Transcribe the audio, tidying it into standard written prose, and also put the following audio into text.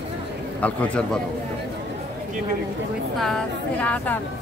al conservatorio. Sicuramente questa serata.